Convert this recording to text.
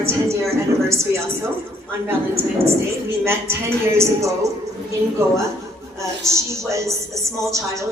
10-year anniversary also on Valentine's Day. We met 10 years ago in Goa. She was a small child.